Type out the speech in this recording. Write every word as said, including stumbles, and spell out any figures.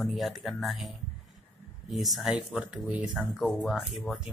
याद करना है। ये सहायक वृत्त हुए, ये शंख हुआ, ये बहुत ही।